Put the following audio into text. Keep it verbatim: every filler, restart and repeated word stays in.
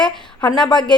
Annabhagya.